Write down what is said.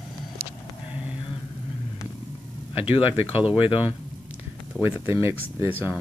I do like the colorway though, the way that they mix this